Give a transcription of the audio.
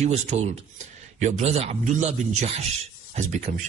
She was told, your brother Abdullah bin Jahsh has become